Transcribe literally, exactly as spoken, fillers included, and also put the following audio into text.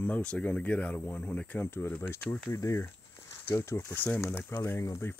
Most they're gonna get out of one when they come to it. If there's two or three deer go to a persimmon, they probably ain't gonna be